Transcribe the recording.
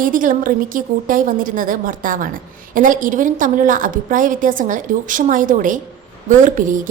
രീതികളും റിമിക്ക് കൂട്ടായി വന്നിരുന്നത് ഭർത്താവാണ്. എന്നാൽ ഇരുവരും തമ്മിലുള്ള അഭിപ്രായ വ്യത്യാസങ്ങൾ രൂക്ഷമായതോടെ വേർപിരിയുക.